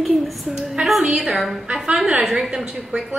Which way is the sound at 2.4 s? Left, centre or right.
Centre.